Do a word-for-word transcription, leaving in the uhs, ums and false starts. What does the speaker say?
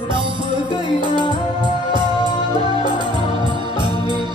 रावबो गैला।